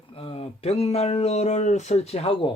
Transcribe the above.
벽난로를 설치하고.